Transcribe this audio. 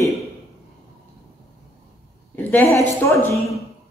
Ele derrete todinho.